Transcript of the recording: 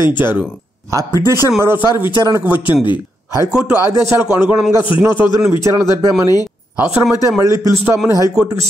ఆశ్రయించారు. ఆ పిటిషన్ మరోసారి విచారణకు వచ్చింది. హైకోర్టు ఆదేశాలకు అనుగుణంగా సుజనా చౌదరిని విచారణ జరిపామని, అవసరమైతే మళ్లీ పిలుస్తామని హైకోర్టుకు.